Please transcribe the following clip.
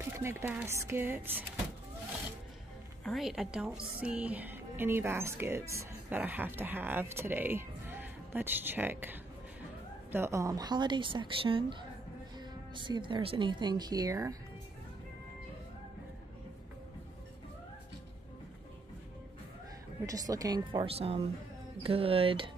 Picnic basket. All right, I don't see any baskets that I have to have today. Let's check the holiday section. See if there's anything here. We're just looking for some good